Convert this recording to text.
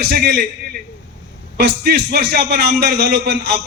वर्ष गेले, 35 वर्ष आपण आमदार झालो, पण आपण.